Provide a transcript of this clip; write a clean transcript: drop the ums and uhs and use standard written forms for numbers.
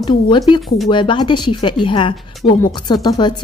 وبقوة بعد شفائها ومقتطفات.